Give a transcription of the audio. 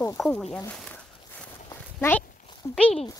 Ko igen. Nej, Bill.